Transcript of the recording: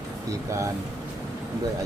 ปีการ ด้วยอา